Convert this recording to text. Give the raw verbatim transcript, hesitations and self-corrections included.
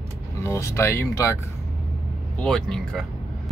Ну, стоим так плотненько.